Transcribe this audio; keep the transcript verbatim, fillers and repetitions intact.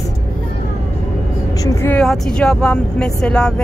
Çünkü Hatice ablam mesela.